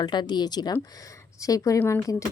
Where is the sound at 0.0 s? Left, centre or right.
Left.